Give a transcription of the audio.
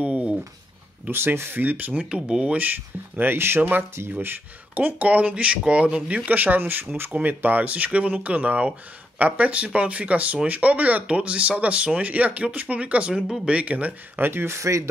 Do Sam Phillips, muito boas, né, e chamativas. Concordam, discordam, digam o que acharam nos comentários, se inscrevam no canal, aperte o sininho para notificações. Obrigado a todos e saudações. E aqui outras publicações do Brubaker, né? A gente viu Fade.